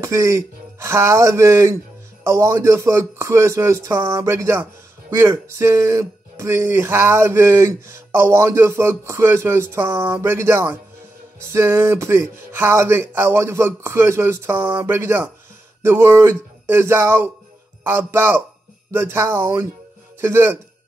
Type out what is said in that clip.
Simply having a wonderful Christmas time. Break it down. We are simply having a wonderful Christmas time. Break it down. Simply having a wonderful Christmas time. Break it down. The word is out about the town to lift.